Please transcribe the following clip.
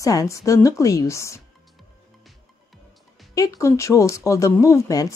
The nucleus. It controls all the movements.